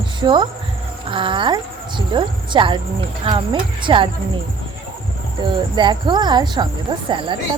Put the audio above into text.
আর ছিল চাটনি, আমের চাটনি। তো দেখো, আর সঙ্গে তো স্যালাডটা।